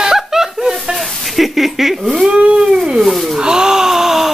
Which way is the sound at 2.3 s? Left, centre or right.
Right.